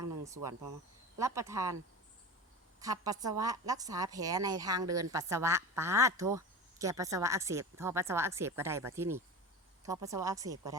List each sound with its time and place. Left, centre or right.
0.4 s speech: right
1.2 s speech: centre
2.8 s speech: centre